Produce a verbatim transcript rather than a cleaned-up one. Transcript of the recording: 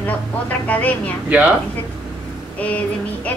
La otra academia. ¿Ya? Eh, de mi ex.